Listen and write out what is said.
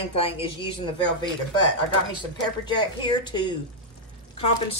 Thing is using the Velveeta, but I got me some pepper jack here to compensate.